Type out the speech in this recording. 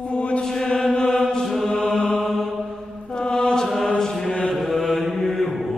父全能者，大掌权的与。